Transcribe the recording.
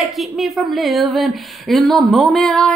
Keep me from living in the moment. I